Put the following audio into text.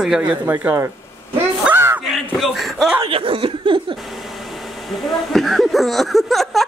I gotta get to my car. Can't go.